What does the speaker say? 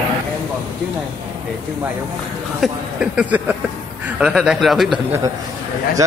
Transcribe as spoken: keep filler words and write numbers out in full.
Em còn một chiếc này để trưng bày cho khách. Đang ra quyết định.